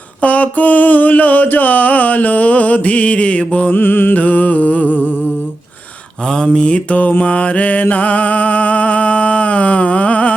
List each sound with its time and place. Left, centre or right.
0.2 s mantra: left
3.8 s music: left
4.1 s mantra: left
6.4 s mantra: left
6.9 s music: left